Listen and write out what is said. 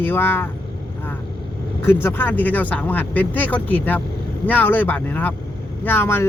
ที่ว่า ขึ้นสะพานที่เขาเจ้าสร้างมาหัดเป็นเทคอนกรีตนะครับยาวเลยบัดเนี่ยนะครับยาวมา